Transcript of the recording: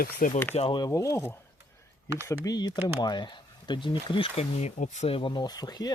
В себе втягує вологу і в собі її тримає. Тоді ні кришка, ні оце воно сухе.